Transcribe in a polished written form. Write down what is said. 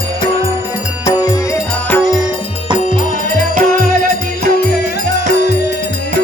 बार बार दिल ये गाए.